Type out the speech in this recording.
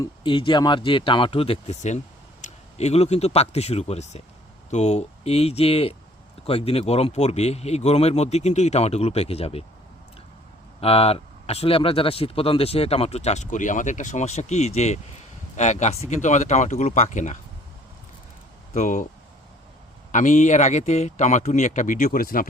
এই যে আমার যে টমেটো দেখতেছেন, এগুলো কিন্তু পাকতে শুরু করেছে। তো এই যে কয়েকদিনে গরম পড়বে, এই গরমের মধ্যে কিন্তু এই টমেটোগুলো পেকে যাবে। আর আসলে আমরা যারা শীতপ্রধান দেশে টমেটো চাষ করি, আমাদের একটা সমস্যা কি যে গাছে কিন্তু আমাদের টমেটোগুলো পাকে না। তো আমি এর আগেতে টমেটো নিয়ে একটা ভিডিও করেছিলাম।